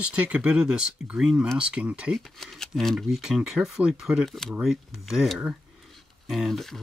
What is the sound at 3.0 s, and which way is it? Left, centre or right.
Speech, centre.